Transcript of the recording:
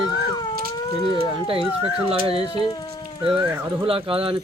అంటే ఇన్స్పెక్షన్ లాగా చేసి అర్హులా కాదా అని.